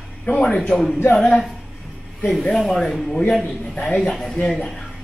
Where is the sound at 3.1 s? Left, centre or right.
Centre.